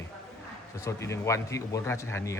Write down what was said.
สดๆอีกหนึ่งวันที่อุบลราชธานี